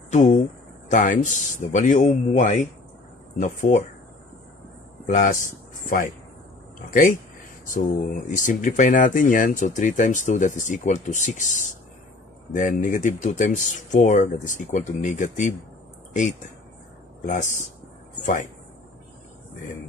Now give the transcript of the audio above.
2 times the value of y na 4 plus 5. Okay? So, i-simplify natin yan. So, 3 times 2, that is equal to 6. Then, negative 2 times 4, that is equal to negative 8 plus 5. Then,